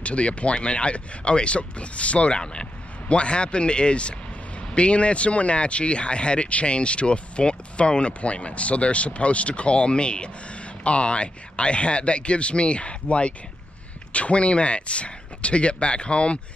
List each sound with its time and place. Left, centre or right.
0.0 s speech: left